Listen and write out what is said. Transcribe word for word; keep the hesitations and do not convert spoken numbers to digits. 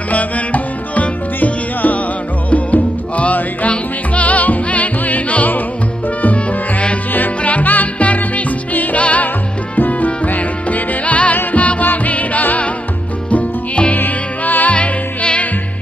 Del mundo antillano. Oigan mi son genuino, que siempre a cantar me inspira, sentir el alma guajira y bailen.